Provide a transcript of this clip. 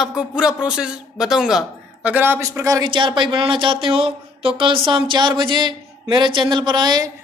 आपको पूरा प्रोसेस बताऊंगा। अगर आप इस प्रकार की चारपाई बनाना चाहते हो तो कल शाम 4 बजे मेरे चैनल पर आए।